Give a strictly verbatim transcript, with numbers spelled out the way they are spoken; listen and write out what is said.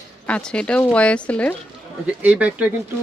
আচ্ছা, এটা ওয়াইএসএল এর। এই যে এই ব্যাগটা কিন্তু।